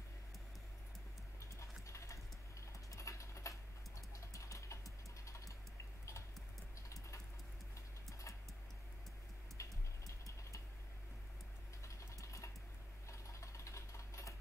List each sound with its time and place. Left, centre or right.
1.4 s a sound: left
2.9 s typing: left
8.1 s music: left
9.6 s music: left
11.8 s a sound: left
13.1 s sewing machine: left